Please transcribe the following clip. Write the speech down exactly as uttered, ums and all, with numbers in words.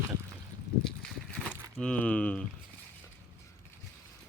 อืม